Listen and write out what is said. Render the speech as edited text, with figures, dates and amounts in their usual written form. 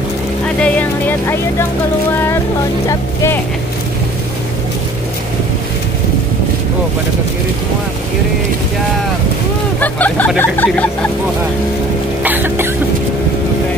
Ada yang lihat, ayo dong keluar, loncat kek. Oh, pada ke kiri semua, ke kiri, kejar. Pada ke kiri semua. Oke.